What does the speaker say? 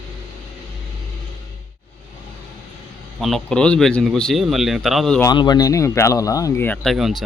మొన్న ఒక్క రోజు పేల్చింది ఖుషి, మళ్ళీ తర్వాత రోజు వానలు పడినాయని పేలవల ఇంక అట్టాగే ఉంచా.